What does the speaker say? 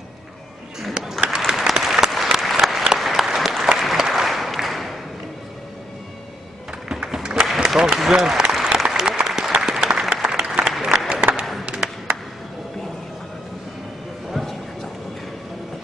Çok güzel.